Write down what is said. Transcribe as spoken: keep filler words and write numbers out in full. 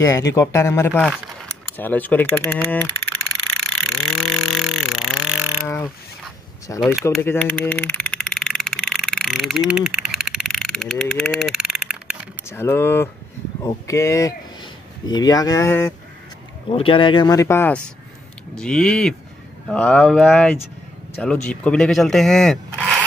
ये हेलीकॉप्टर है हमारे पास, चलो इसको लेके चलते हैं। ओ वाह, चलो इसको भी लेके जाएंगे। अमेजिंग, ये देखिए, चलो ओके, ये भी आ गया है। और क्या रह गया हमारे पास? जीप। वाह गाइस, चलो जीप को भी लेके चलते हैं।